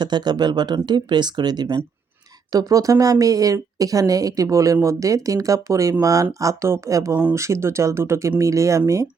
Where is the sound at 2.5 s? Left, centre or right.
Right.